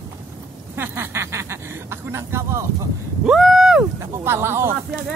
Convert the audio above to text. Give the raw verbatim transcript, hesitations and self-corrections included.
Aku nangkap oh. Woo! Dapat pala oh.